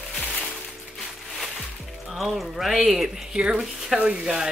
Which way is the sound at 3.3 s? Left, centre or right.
Right.